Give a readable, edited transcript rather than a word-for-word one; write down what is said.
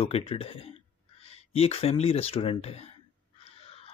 Located है। ये एक फैमिली रेस्टोरेंट है।